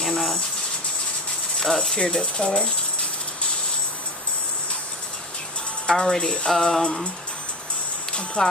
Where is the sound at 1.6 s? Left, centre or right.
Centre.